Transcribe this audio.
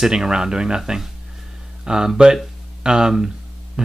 Sitting around doing nothing. But